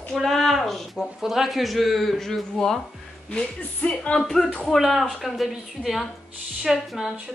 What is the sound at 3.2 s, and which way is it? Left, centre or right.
Speech, left.